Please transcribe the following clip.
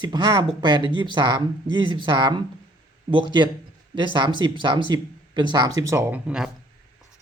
15บวก8ได้23 23บวก7ได้30 30เป็น32นะครับ